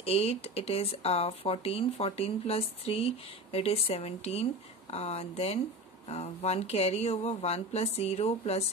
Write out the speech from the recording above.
8, it is 14, 14 plus 3, it is 17, then 1 carry over, 1 plus 0 plus